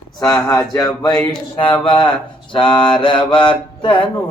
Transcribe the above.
సహజ వైష్ణవ చారవర్తను.